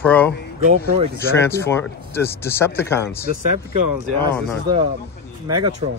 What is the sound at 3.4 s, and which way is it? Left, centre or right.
Speech, right.